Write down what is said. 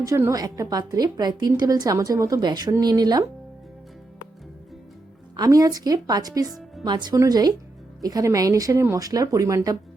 জন্য একটা পাত্রে প্রায় 3 টেবিল চামচের মতো বেসন নিয়ে নিলাম। আমি আজকে 5 পিস মাছ অনুযায়ী এখানে ম্যারিনেশনের মশলার পরিমাণটা